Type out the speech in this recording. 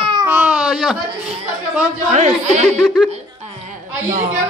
Aia. Sai ci sta per mangiare? A ieri che